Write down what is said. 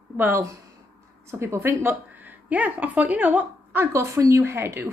Well, some people think, but yeah, I thought, you know what? I'd go for a new hairdo.